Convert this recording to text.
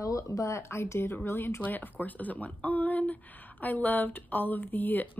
But I did really enjoy it, of course, as it went on. I loved all of the